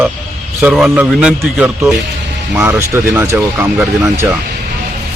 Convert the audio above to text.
सर्वांना विनंती करतो. महाराष्ट्र दिनाच्या व कामगार दिनांच्या.